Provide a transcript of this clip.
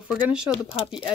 If we're going to show the Poppy